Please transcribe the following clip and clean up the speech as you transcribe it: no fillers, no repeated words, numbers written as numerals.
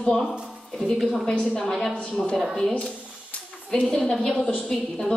Λοιπόν, επειδή του είχαν πέσει τα μαλλιά από τις χημοθεραπείες, δεν ήθελε να βγει από το σπίτι. Ήταν